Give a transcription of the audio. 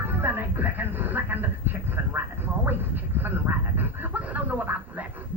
Then egg picking second. Chicks and rabbits, always chicks and rabbits. What's so new about this?